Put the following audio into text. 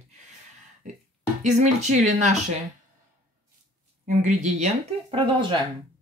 Измельчили наши ингредиенты. Продолжаем.